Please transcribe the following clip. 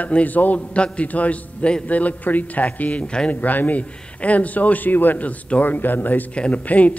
And these old Ducktee toys, they look pretty tacky and kind of grimy. And so she went to the store and got a nice can of paint.